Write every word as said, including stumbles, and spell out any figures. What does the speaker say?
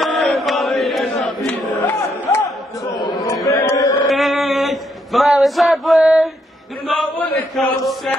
Violets are blue, not what the cops.